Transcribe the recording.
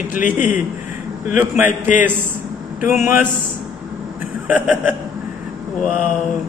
Look my face, too much. Wow.